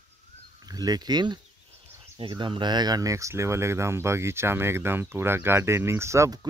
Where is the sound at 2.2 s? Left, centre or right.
Right.